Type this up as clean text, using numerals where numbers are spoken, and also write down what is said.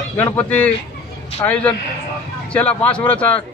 ગણપતિ આયોજન છેલ્લા 5 વર્ષ.